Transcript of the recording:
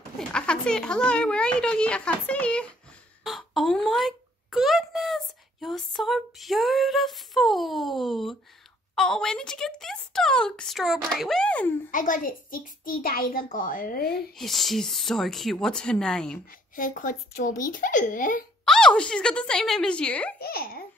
I can't see it. Hello, where are you, doggy? I can't see you. Oh my goodness, you're so beautiful. Oh, when did you get this dog, Strawberry? When? I got it 60 days ago. She's so cute. What's her name? Her called Strawberry too. Oh, she's got the same name as you? Yeah.